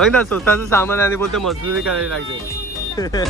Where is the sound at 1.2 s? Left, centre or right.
Right.